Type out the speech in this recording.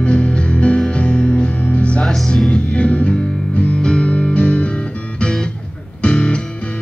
As I see you.